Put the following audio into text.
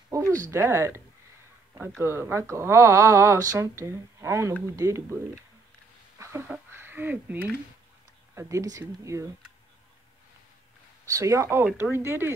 What was that? Like a ha ha ha something. I don't know who did it, but me, I did it to you. Yeah. So y'all all three did it?